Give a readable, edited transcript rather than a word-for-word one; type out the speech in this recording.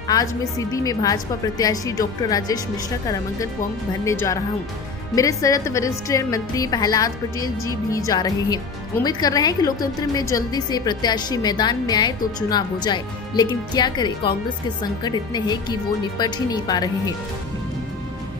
आज मैं सीधी में भाजपा प्रत्याशी डॉक्टर राजेश मिश्रा का नामांकन फॉर्म भरने जा रहा हूं। मेरे साथ वरिष्ठ मंत्री प्रहलाद पटेल जी भी जा रहे हैं। उम्मीद कर रहे हैं कि लोकतंत्र में जल्दी से प्रत्याशी मैदान में आए तो चुनाव हो जाए, लेकिन क्या करें, कांग्रेस के संकट इतने हैं कि वो निपट ही नहीं पा रहे हैं।